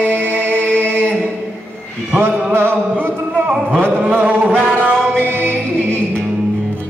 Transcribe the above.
You put the load right on me.